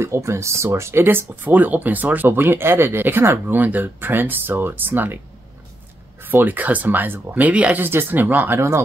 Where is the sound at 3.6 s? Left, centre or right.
Right.